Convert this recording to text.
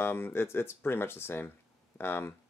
It's pretty much the same.